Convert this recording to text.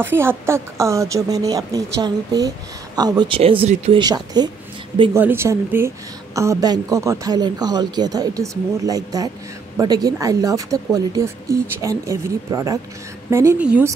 काफ़ी हद तक जो मैंने अपने चैनल पे which is ऋतु साथे बंगाली चैनल पे बैंकॉक और थाईलैंड का हॉल किया था, it is more like that. But again I love the quality of each and every product. मैंने यूज़।